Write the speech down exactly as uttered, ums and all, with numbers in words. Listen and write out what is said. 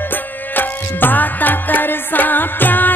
बाता कर सा प्यार।